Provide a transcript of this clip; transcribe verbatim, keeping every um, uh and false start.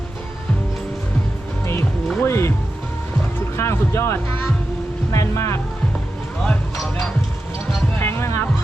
นี่หูย ชุดข้างสุดยอด แน่นมาก แข็งนะครับ